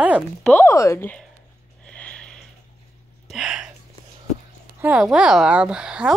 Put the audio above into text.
I am bored. Oh, well, I